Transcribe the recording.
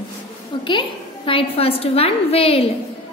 Okay, write first one whale.